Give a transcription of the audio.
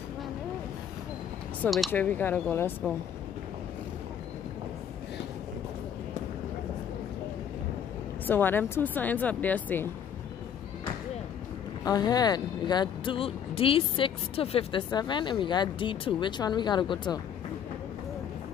So which way we gotta go? Let's go. So what them two signs up there say? Ahead. We got D6 to 57 and we got D2. Which one we gotta go to?